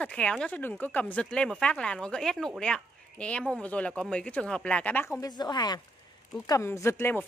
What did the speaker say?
Thật khéo nhá, chứ đừng cứ cầm giật lên một phát là nó gãy hết nụ đấy ạ. Nhà em hôm vừa rồi là có mấy cái trường hợp là các bác không biết dỡ hàng, cứ cầm giật lên một.